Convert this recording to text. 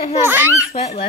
Have any sweat left.